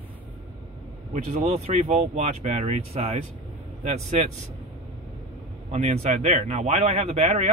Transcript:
which is a little 3-volt watch battery size that sits on the inside there. Now, why do I have the battery